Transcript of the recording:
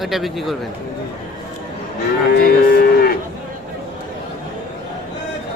ওইটা বিক্রি করবেন? ঠিক আছে।